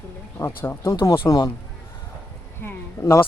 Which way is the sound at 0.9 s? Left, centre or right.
Left.